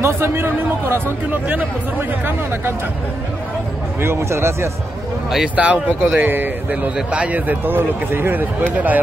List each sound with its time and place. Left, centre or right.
0.0 s speech: right
4.0 s speech: right
5.3 s speech: centre